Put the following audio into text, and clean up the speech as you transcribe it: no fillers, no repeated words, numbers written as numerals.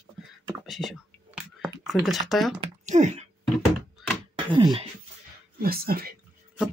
باش يشوف فين كتحطيها. هنا هنا بس صافي.